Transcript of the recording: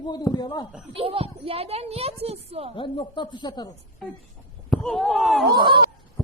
Koydu buraya lan. Baba, yerden niye atıyorsun? Ben nokta atış atarım.